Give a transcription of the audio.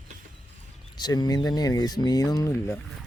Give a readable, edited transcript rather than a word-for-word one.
ചെമ്മീൻ തന്നെയാണ് ഗൈസ്, മീനൊന്നുമില്ല.